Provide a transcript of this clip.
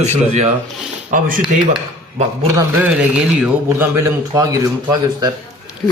Görüyorsunuz ya. Abi şu teyi bak. Bak buradan böyle geliyor. Buradan böyle mutfağa giriyor. Mutfağı göster.